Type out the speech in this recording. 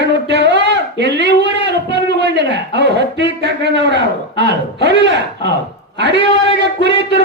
ಹುಟ್ಟ್ಯಾವ. ಎಲ್ಲಿ ಊರಾಗ ಪದ್ಮಗೊಂಡಾಗ. ಅವು ಹೊತ್ತಿ ಕರ್ಕೊಂಡವ್ರ ಅವ್ರು. ಹೌದು. ಹೌದಿಲ್ಲ? ಹೌದು. ಅಡಿಯೊಳಗೆ ಕುರಿ.